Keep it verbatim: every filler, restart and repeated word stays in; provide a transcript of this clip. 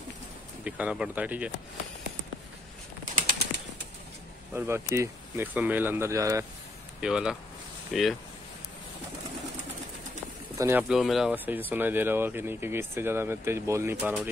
दिखाना पड़ता है, ठीक है। और बाकी नेक्स्ट मेल अंदर जा रहा है, ये वाला, ये पता नहीं आप लोगों को मेरा आवाज़ सही से सुनाई दे रहा होगा कि नहीं, क्योंकि इससे ज़्यादा मैं तेज़ बोल नहीं पा रहा हूँ।